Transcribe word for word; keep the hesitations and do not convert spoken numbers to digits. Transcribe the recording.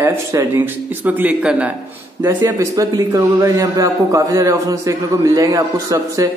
App settings, इस पर click करना है। जैसे आप इस पर क्लिक करोगे गाइस यहाँ पे आपको काफी सारे ऑप्शन देखने को मिल जाएंगे। आपको सबसे।